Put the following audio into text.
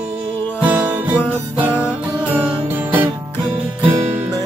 วกว่าฟ้า ครึมครึมใน